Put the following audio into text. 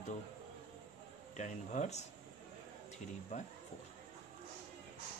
तो tan inverse 3/4।